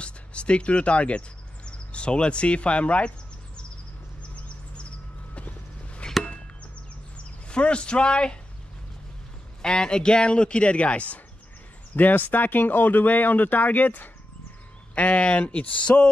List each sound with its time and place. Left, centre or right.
0.0 s speech: left
6.0 s chop: left
7.4 s speech: left
9.6 s speech: centre
11.9 s speech: left
15.0 s speech: left